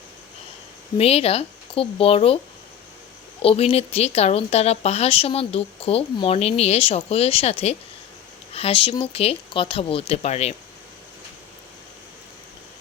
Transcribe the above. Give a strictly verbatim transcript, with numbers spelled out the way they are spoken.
মেয়েরা খুব বড় অভিনেত্রী, কারণ তারা পাহাড় সমান দুঃখ মনে নিয়ে সকলের সাথে হাসি মুখে কথা বলতে পারে।